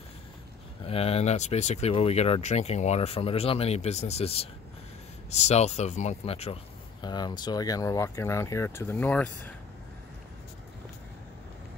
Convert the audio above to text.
And that's basically where we get our drinking water from. But there's not many businesses south of Monk Metro. So again, we're walking around here to the north.